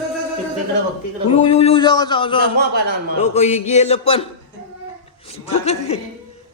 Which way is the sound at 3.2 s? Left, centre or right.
Centre.